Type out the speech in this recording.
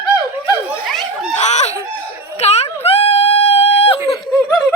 কাকু।